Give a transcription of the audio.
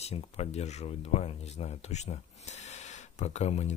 Sync поддерживает 2, не знаю точно. Пока мы не